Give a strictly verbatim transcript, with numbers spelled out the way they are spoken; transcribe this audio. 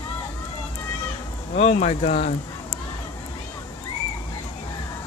Oh my God.